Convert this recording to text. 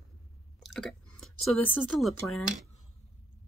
Okay, so this is the lip liner.